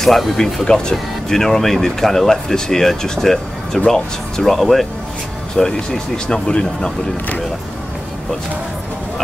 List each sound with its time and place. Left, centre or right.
0.0 s speech: centre
0.7 s speech: centre
5.6 s speech: centre